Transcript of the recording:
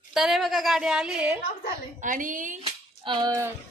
तर हे बघा, गाडी आली आहे आणि.